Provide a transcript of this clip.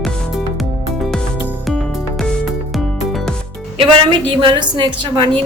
এবার আমি ডিম আলু স্ন্যাক্সটা বানিয়ে।